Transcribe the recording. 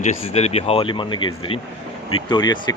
Önce sizlere bir havalimanını gezdireyim. Victoria's.